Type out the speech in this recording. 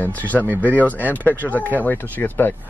And she sent me videos and pictures. I can't wait till she gets back.